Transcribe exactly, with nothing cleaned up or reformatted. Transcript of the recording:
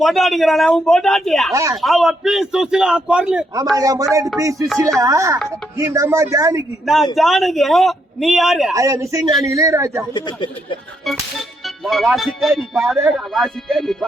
பொண்டாட்டிக்கிறாள உன் பொண்டாட்டியா? அவ பி சுசிலா குரலு. ஆமா, என் பொண்டாட்டி பி சுசிலா, இந்த அம்மா ஜானகி. நான் ஜானகி, நீ யாரு? ஐயா மிசைஞானி இளையராஜா. நான் வாசிக்க நீ பாட, நான் வாசிக்க நீ.